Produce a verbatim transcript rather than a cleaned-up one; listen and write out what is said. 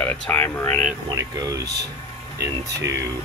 Got a timer in it. When it goes into